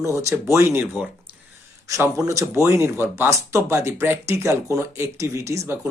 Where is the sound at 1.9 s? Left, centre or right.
Right.